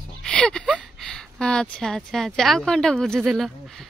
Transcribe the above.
ଆଚ୍ଛା, ଆଚ୍ଛା, ଆଚ୍ଛା। ଆଉ କ'ଣଟା ବୁଝୁଥିଲ?